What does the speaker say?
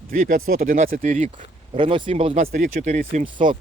2500, 11 рік. Renault Symbol, 11 рік, 4700.